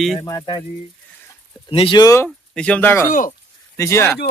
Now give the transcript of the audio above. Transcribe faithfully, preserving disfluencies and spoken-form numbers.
Jay Mataji. Nishu, Nishu, Ahmedabad. Nishu.